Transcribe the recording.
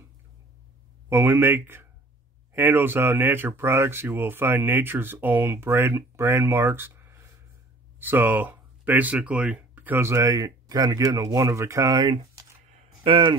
When we make handles out of natural products, you will find nature's own brand marks. So basically, because they kind of getting a one of a kind. And